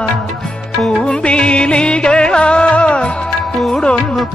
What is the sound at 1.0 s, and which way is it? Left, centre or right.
Music, left.